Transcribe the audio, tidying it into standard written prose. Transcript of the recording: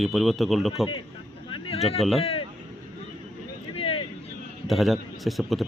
পরিবর্তে গোলরক্ষক জগদল্লা। দেখা যাক সে সেভ করতে।